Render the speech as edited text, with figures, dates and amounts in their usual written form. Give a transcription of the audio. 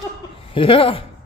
Yeah.